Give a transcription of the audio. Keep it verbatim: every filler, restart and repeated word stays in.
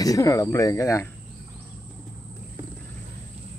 Lụm liền cả nhà.